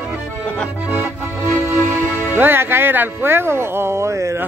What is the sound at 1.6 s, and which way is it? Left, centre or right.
Speech, right.